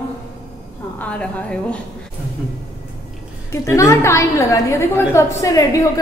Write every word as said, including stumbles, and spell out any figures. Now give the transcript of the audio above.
हाँ आ रहा है वो। कितना टाइम लगा दिया, देखो मैं कब से रेडी होकर।